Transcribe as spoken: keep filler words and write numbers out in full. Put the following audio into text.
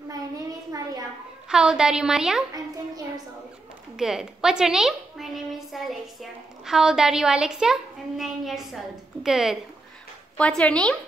My name is Maria. How old are you, Maria? I'm ten years old. Good. What's your name? My name is Alexia. How old are you, Alexia? I'm nine years old. Good. What's your name?